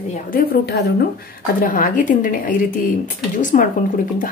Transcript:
ಯಾವುದೇ ಫ್ರೂಟ್ ಆದ್ರೂ ಅದನ್ನ ಹಾಗೆ ತಿಂದ್ರೆ ಈ ರೀತಿ ಜ್ಯೂಸ್ ಮಾಡ್ಕೊಂಡು ಕುಡಿಯೋಕ್ಕಿಂತ.